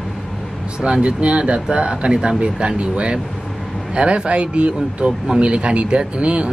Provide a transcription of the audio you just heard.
Selanjutnya data akan ditampilkan di web. RFID untuk memilih kandidat ini.